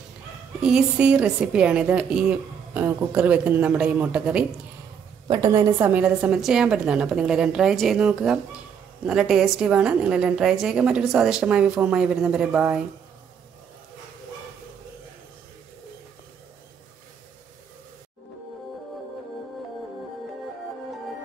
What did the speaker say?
Easy റെസിപ്പിയാണിത്. ഈ cooker വെക്കുന്ന നമ്മുടെ ഈ മുട്ടക്കറി പെട്ടെന്ന് തന്നെ സമയമില്ലാത്ത സമയത്ത് ചെയ്യാൻ പറ്റുന്നതാണ്. അപ്പോൾ നിങ്ങളെല്ലാം ട്രൈ ചെയ്ത് നോക്കുക. നല്ല ടേസ്റ്റിവാണ്. നിങ്ങളെല്ലാം ട്രൈ ചെയ്യുക. മറ്റൊരു സ്വാദിഷ്ടമായ വിഭവമായി വരുന്നവരെ ബായ്.